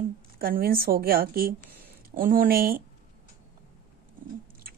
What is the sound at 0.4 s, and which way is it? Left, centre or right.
Speech, right.